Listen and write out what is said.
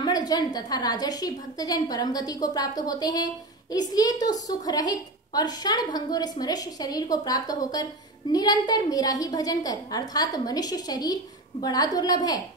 जन तथा राजर्षि भक्तजन परम गति को प्राप्त होते हैं। इसलिए तो सुख रहित और क्षण भंगुर इस मनुष्य शरीर को प्राप्त होकर निरंतर मेरा ही भजन कर, अर्थात मनुष्य शरीर बड़ा दुर्लभ है।